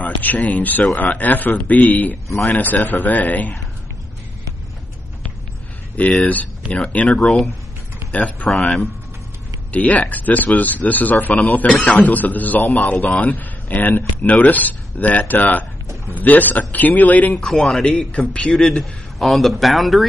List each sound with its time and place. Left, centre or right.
0.0 s speech: left
6.0 s speech: left
7.2 s a man's voice: centre
8.1 s speech: left
8.5 s a man's voice: centre
9.7 s speech: left
17.4 s a man's voice: centre
17.8 s a man's voice: centre
18.5 s a man's voice: centre